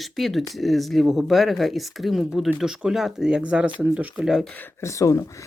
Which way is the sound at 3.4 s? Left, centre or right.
Right.